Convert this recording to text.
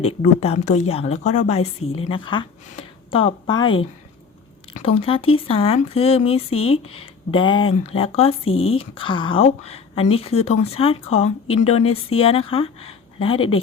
ด็กๆดูตามตัวอย่างแล้วก็ระบายสีเลยนะคะ ต่อไป ธงชาติที่ 3 คือมีสีแดงและก็สีขาว อันนี้คือธงชาติของอินโดนีเซียนะคะ และให้เด็ก